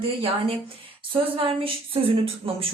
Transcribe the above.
Yani söz vermiş, sözünü tutmamış.